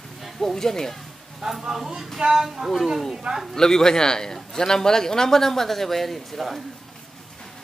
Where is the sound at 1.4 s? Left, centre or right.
Centre.